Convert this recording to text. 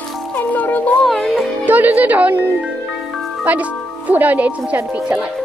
And not alone. Dun, dun, dun, dun. I just thought I'd add some sound effects I like.